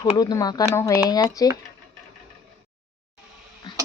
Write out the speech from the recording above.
হলুদ মাখানো হয়ে গেছে।